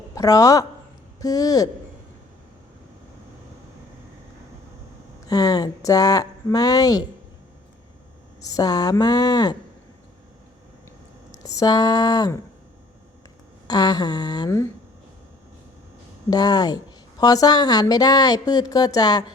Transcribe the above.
เพราะพืช จะไม่ สามารถ สร้าง อาหาร ได้ พอสร้างอาหารไม่ได้พืชก็จะ